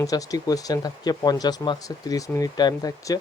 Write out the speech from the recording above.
50টি question থাকছে, 50 মার্কসের, 30 minute time থাকছে।